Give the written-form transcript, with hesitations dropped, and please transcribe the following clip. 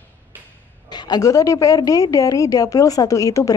Anggota DPRD dari Dapil 1 itu.